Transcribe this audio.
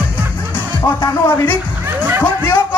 อ๋อ ตานัวพี่ดิ คนที่ 6 ก